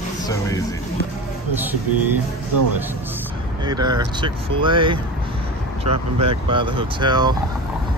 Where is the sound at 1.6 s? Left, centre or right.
Centre.